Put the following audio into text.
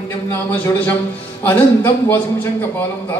नाम षोडशम अनंतं वासुं शङ्खपालं.